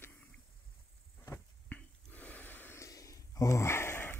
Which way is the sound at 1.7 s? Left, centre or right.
Left.